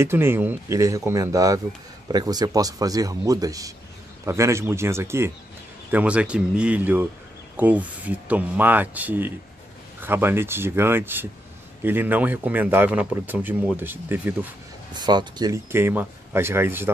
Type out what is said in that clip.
Jeito nenhum ele é recomendável para que você possa fazer mudas. Tá vendo as mudinhas aqui? Temos aqui milho, couve, tomate, rabanete gigante. Ele não é recomendável na produção de mudas, devido ao fato que ele queima as raízes da